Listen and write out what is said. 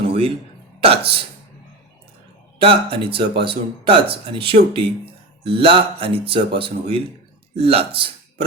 होईल टाच. टा आणि च पासून टाच आणि शेवटी ला आणि च पासून होईल लाच.